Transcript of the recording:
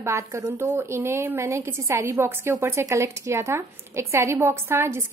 बात करूं तो इन्हें मैंने किसी सैरी बॉक्स के ऊपर से कलेक्ट किया था। एक सैरी बॉक्स था जिसके